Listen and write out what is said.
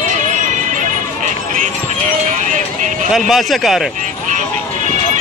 چل بس کر۔